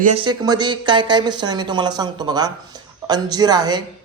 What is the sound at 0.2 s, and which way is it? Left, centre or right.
Speech, centre.